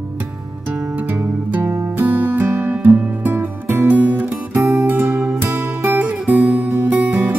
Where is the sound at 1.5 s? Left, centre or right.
Right.